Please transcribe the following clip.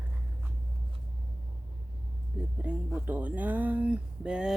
Libreng buto ng